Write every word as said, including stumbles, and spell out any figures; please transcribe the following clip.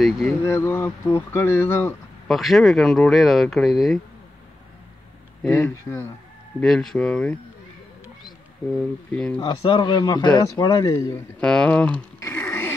کی پوخ کړی. پخ شوی کنه، ډوډۍ دغه کړی دی، بیل شو. وي اثر غو مخلاص خوړلې. آه.